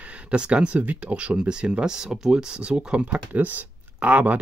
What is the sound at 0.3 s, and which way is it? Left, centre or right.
Speech, right.